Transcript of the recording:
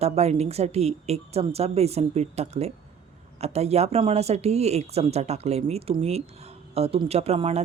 आता बाइंडिंगसाठी 1 चमचा बेसन पीठ टाकले. आता या प्रमाणासाठी 1 चमचा टाकले मी. तुम्ही तुमच्या प्रमाणात.